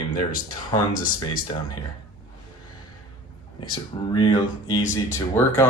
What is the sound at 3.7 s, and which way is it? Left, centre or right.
Speech, centre.